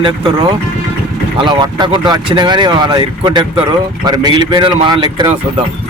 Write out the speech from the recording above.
ఎక్కుతారు. అలా పట్టకుండా వచ్చినా కానీ అలా ఇరుక్కుంటూ ఎక్కుతారు. మరి మిగిలిపోయిన వాళ్ళు మనం ఎక్కుతారేమో చూద్దాం.